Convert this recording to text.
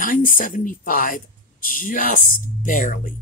975, just barely.